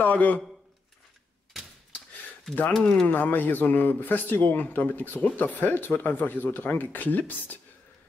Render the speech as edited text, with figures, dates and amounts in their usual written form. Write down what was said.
Dann haben wir hier so eine Befestigung, damit nichts runterfällt, wird einfach hier so dran geklipst.